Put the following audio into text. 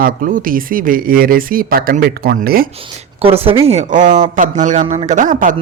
ఆకులు తీసి ఏరేసి పక్కన పెట్టుకోండి. కురసవి 14 అన్నాను కదా,